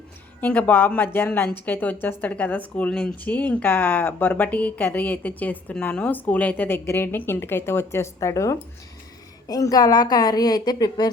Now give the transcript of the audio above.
ఇంకా బాబు మధ్యాహ్నం లంచ్కి అయితే వచ్చేస్తాడు కదా స్కూల్ నుంచి. ఇంకా బొరబటి కర్రీ అయితే చేస్తున్నాను. స్కూల్ అయితే దగ్గరే, ఇంటికైతే వచ్చేస్తాడు. ఇంకా అలా కర్రీ అయితే ప్రిపేర్.